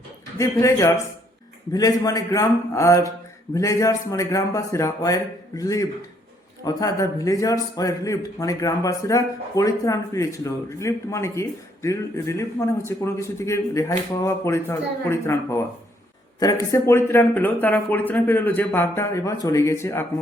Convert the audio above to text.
দি villagers, village মানে গ্রাম আর villagers মানে গ্রামবাসীরা, ওয়ার রিলিভড, অর্থাৎ the villagers were relieved মানে গ্রামবাসীরা পরিত্রাণ পেয়েছিল। রিলিভড মানে কি? রিলিভড মানে হচ্ছে কোনো কিছু থেকে রেহাই পাওয়া, পরিত্রাণ পাওয়া। তারা কিসে পরিত্রাণ পেল? তারা পরিত্রাণ পেল যে বাঘটা এবার চলে গেছে, আর কোনো।